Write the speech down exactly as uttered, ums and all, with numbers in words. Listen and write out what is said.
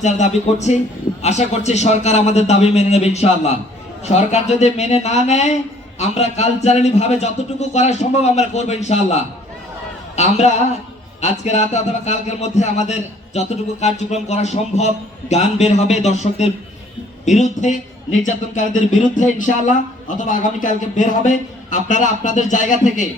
দাবি করছি। আশা করছি সরকার আমাদের দাবি মেনে নেবে ইনশাআল্লাহ। সরকার যদি মেনে না নেয়, আমরা কালচারালি ভাবে যতটুকু করা সম্ভব আমরা করবো ইনশাআল্লাহ। আমরা আজকে রাতে অথবা কালকের মধ্যে আমাদের যতটুকু কার্যক্রম করা সম্ভব, গান বের হবে দর্শকদের বিরুদ্ধে, নির্যাতনকারীদের বিরুদ্ধে ইনশাআল্লাহ, অথবা আগামীকালকে বের হবে। আপনারা আপনাদের জায়গা থেকে।